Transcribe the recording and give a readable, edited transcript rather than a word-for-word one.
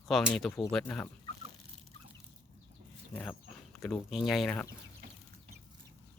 คอกนี้ตัวผู้เบิดนะครับ นี่ครับ กระดูกใหญ่ๆนะครับ